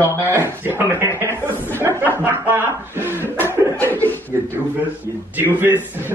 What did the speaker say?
Dumbass. Dumbass. You doofus. You doofus.